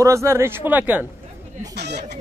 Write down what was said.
Xo'rozlar nechi pul ekan?